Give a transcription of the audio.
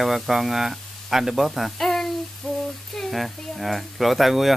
Con Underbot hả? Ha, rồi, lỗ tai vui không?